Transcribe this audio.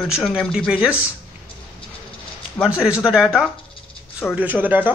It's showing empty pages. Once I reset the data, so it will show the data.